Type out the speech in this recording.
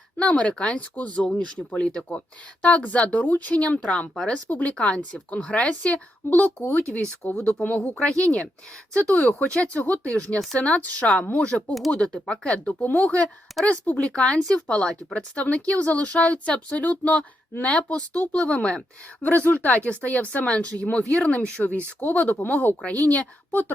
На американську зовнішню політику. Так, за дорученням Трампа, республіканці в Конгресі блокують військову допомогу Україні. Цитую: хоча цього тижня Сенат США може погодити пакет допомоги, республіканці в Палаті представників залишаються абсолютно непоступливими. В результаті стає все менш ймовірним, що військова допомога Україні.